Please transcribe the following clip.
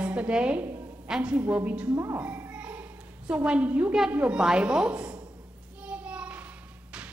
Yesterday, and he will be tomorrow. So when you get your Bibles,